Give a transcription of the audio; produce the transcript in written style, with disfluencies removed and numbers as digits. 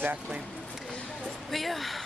Exactly. But yeah.